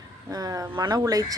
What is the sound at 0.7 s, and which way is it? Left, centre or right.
Speech, right.